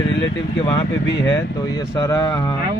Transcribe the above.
Relative के वहाँ पे भी है। तो ये सारा।